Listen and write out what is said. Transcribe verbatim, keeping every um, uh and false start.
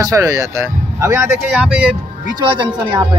Transfer हो जाता है। अब यहाँ देखिए, यहाँ पे ये बीच वाला जंक्शन यहाँ पे।